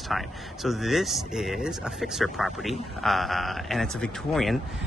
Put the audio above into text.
Time. So this is a fixer property, and it's a Victorian.